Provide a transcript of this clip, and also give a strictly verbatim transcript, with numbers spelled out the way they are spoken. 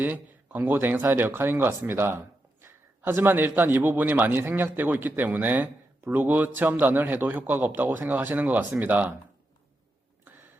광고 대행사의 역할인 것 같습니다. 하지만 일단 이 부분이 많이 생략되고 있기 때문에 블로그 체험단을 해도 효과가 없다고 생각하시는 것 같습니다.